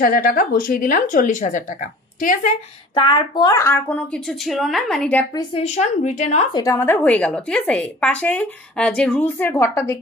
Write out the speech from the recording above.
হাজার টাকা বসিয়ে দিলাম, 40,000 টাকা, ঠিক আছে? তারপর আর কোনো কিছু ছিল না, মানে depreciation, written of, এটা আমাদের হয়ে গেল, ঠিক আছে? পাশে যে রুলসের ঘরটা।